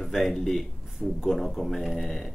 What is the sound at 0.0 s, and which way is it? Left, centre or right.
Speech, centre.